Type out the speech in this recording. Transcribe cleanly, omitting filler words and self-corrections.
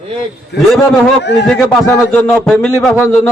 যেভাবে হোক নিজেকে বাঁচানোর জন্য, ফ্যামিলি বাঁচানোর জন্য।